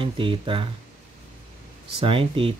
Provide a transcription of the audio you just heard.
Theta, sin theta.